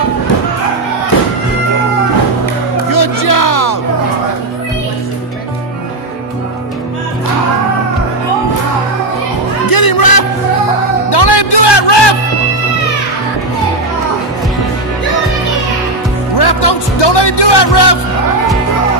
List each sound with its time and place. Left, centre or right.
2.9 s music: left
9.7 s music: left
16.3 s music: left